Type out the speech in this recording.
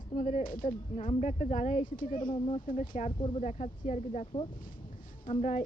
তোমাদের এটা আমরা একটা জায়গায় এসেছি, সেটা তোমার সঙ্গে শেয়ার করবো, দেখাচ্ছি আর কি। দেখো আমরা।